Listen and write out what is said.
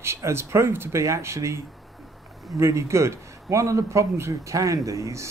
Has proved to be actually really good. One of the problems with candies